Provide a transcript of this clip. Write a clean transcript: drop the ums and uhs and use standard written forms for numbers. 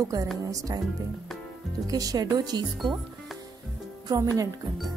कर रहे हैं इस टाइम पे, क्योंकि शेडो चीज़ को प्रोमिनेंट करता है।